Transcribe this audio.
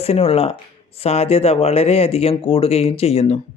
നുള്ള സാധ്യത വളരെയധികം കൂടുകയും ചെയ്യുന്നു.